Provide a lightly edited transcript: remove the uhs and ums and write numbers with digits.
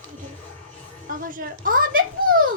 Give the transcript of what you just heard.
Arkadaşlar, aa, Deadpool.